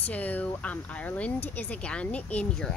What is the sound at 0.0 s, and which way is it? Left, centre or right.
Speech, centre.